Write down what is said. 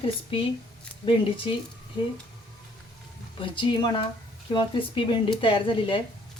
Crispy भेंडीची हे भजी म्हणा किंवा क्रिस्पी भेंडी तयार झालेली आहे.